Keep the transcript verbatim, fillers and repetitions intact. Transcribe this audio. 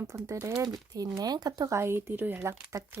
분들은 밑에 있는 카톡 아이디로 연락 부탁드립니다.